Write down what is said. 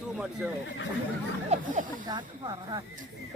Too much.